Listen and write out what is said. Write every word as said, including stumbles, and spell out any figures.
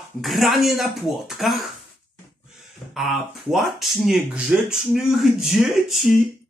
Granie na płotkach, a płacz niegrzecznych dzieci.